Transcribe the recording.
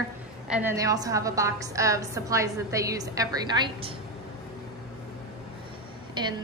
And then they also have a box of supplies that they use every night in